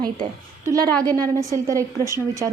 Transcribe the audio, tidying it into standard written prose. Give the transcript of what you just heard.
माहीत आहे. तुला राग येणार नसेल तर एक प्रश्न विचारू?